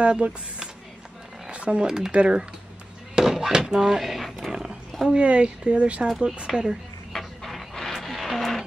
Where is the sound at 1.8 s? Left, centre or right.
Centre.